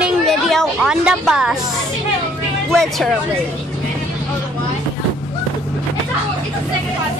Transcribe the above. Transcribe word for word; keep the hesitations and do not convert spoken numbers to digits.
Video on the bus. Literally.